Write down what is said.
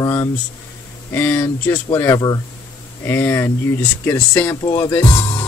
Drums and just whatever, and you just get a sample of it.